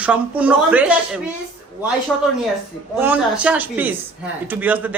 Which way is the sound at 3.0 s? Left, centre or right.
Centre.